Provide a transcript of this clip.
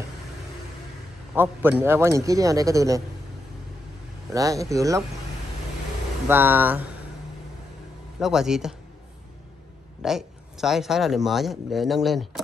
Open, các bác nhìn kỹ cho đây có từ này. Đấy, cái từ lock và gì ta? Đấy, xoáy xoáy ra để mở nhé, để nâng lên này.